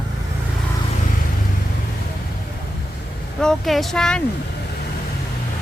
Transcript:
Location.